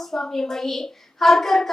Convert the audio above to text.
భాగస్వామ్యమయ్యి హర్ఘర్.